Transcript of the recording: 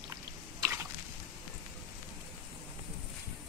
(no speech)